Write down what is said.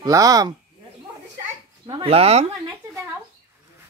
লাম লাম।